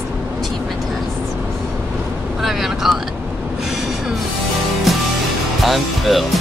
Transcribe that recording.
Achievement test. Whatever you want to call it. I'm Phil.